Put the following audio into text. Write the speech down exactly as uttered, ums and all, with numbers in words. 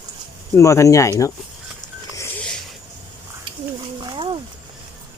มันบ่ทันใหญ่เนาะ แล้ว.